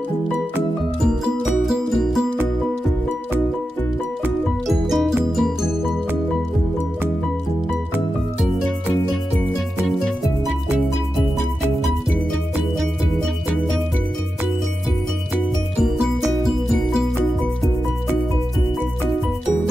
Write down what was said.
(no speech)